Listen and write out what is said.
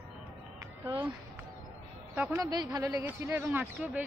তো তখনও বেশ ভালো লেগেছিলো এবং আজকেও বেশ।